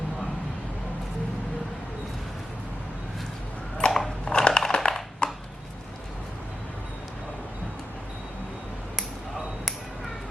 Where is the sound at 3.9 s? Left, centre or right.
Centre.